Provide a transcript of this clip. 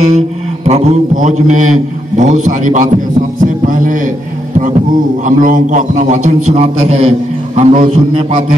प्रभु भोज में बहुत सारी बातें। सबसे पहले प्रभु हम लोगों को अपना वचन सुनाते हैं, हम लोग सुनने पाते।